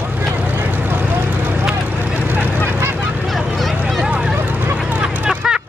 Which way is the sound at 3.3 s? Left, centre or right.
Centre.